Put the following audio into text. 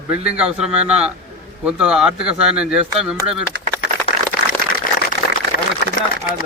Building అవసరమైన కొంత ఆర్థిక సాయం నేను చేస్తాం. వెంబడే మీరు చిన్న.